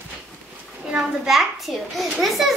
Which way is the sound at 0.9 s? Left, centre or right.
Centre.